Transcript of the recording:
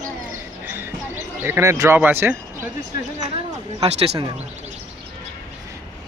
এখানে ড্রপ আছে। হ্যাঁ, স্টেশন জানা।